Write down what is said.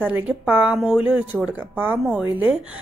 അതിലേക്ക് palm oil ഒഴിച്ചു കൊടുക്കാം. Palm oil